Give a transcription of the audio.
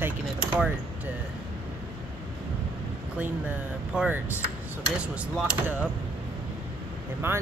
Taking it apart to clean the parts. So this was locked up, and mine.